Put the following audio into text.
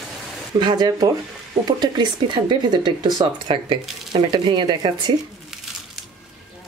ভাজার পর উপরটা ক্রিস্পি থাকবে, ভেতরটা একটু সফট থাকবে। আমি একটা ভেঙে দেখাচ্ছি।